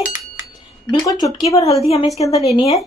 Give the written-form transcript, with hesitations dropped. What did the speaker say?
बिल्कुल चुटकी भर हल्दी हमें इसके अंदर लेनी है।